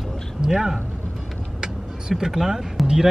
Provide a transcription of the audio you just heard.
Ja, super klaar.